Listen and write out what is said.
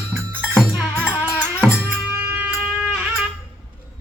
(no speech)